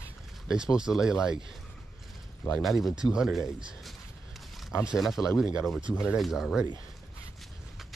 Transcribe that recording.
They supposed to lay like not even 200 eggs. I'm saying I feel like we didn't got over 200 eggs already.